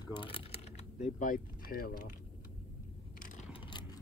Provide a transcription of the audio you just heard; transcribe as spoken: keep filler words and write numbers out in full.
God, they bite the tail off.